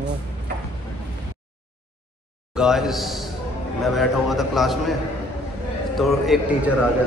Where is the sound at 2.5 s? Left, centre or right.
Centre.